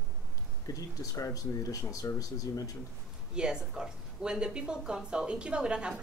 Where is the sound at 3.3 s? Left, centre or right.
Centre.